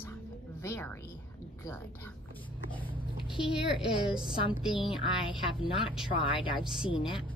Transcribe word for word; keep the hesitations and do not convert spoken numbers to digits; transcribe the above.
Very good. Here is something I have not tried. I've seen it.